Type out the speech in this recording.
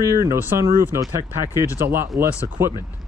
Rear, no sunroof, no tech package. It's a lot less equipment.